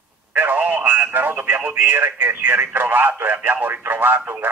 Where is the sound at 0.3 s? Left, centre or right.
Right.